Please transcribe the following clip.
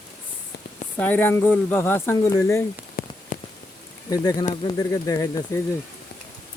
4 আঙ্গুল বা 5 আঙ্গুল হইলে, এই দেখেন আপনাদেরকে দেখাইতেছে, এই যে।